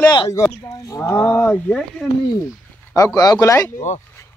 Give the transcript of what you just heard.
ఏంటి? కులాయ్.